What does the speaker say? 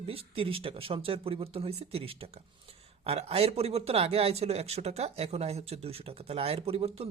20, 30 টাকা। সঞ্চয়ের পরিবর্তন হয়েছে 30 টাকা। আর আয়ের পরিবর্তন, আগে আয় ছিল 100 টাকা, এখন আয় হচ্ছে 200 টাকা। তাহলে আয়ের পরিবর্তন।